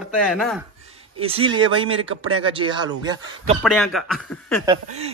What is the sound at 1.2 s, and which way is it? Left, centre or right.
Speech, centre.